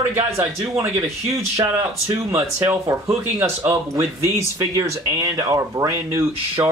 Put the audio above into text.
Guys, I do want to give a huge shout out to Mattel for hooking us up with these figures and our brand new